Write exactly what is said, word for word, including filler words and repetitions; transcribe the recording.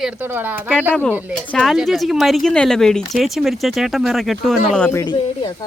കേട്ടാ പോ. ശാലിനി ചേച്ചിക്ക് മരിക്കുന്നതല്ല പേടി, ചേച്ചി മരിച്ച ചേട്ടൻ വേറെ കെട്ടുമോ എന്നുള്ളതാ പേടി.